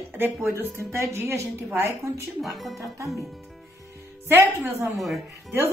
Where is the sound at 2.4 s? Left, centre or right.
Centre.